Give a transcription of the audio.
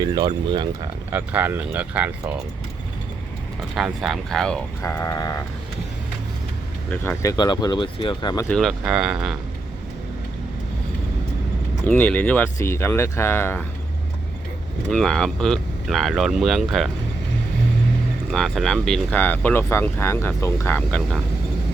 เป็นดอนเมืองค่ะ อาคาร1อาคาร2อาคาร3ขาออกค่ะ เลยค่ะเจ๊ก็เราเพิ่นเราไปเที่ยวค่ะ มาถึงแล้วค่ะ นี่เหรียญวัดสี่กันเลยค่ะ หนาอำเภอหนาดอนเมืองค่ะ หนาสนามบินค่ะ คนละฟังทางค่ะตรงขามกันค่ะ